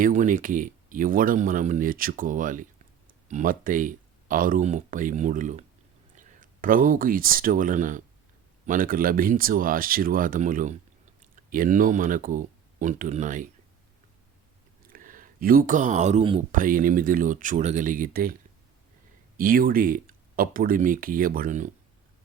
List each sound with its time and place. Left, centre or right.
0.0 s speech: right
14.8 s speech: right
19.4 s speech: right